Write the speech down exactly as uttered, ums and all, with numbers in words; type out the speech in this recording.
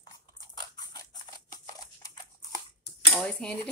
Always handy to